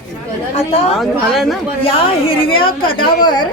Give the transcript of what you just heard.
आता या हिरव्या कदावर.